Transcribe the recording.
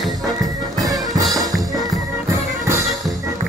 (no speech)